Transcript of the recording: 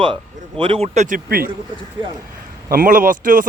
ഒരു കുട്ട ചിപ്പി. നമ്മൾ ഫസ്റ്റ് ദിവസം.